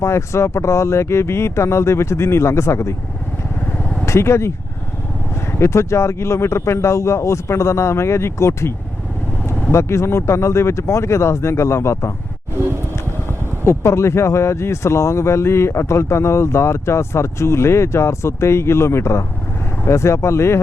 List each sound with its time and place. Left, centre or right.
0.0 s speech: left
4.0 s speech: left
5.5 s speech: left
9.7 s speech: left
13.7 s speech: left